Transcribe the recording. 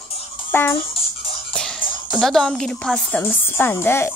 Ben. Bu da doğum günü pastamız. Ben de.